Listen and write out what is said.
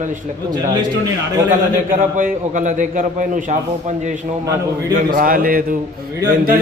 లెక్క ఉండాలి. జర్నలిస్టు నేను అడగలేదని. ఒకళ్ళ దగ్గర పోయి నువ్వు షాప్ ఓపెన్ చేసినావు, మాకు వీడియో మేము తీసుకో. రాలేదు. మేము వీడియో ఎంత.